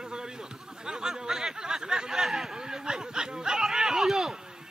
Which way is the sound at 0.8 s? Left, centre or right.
Right.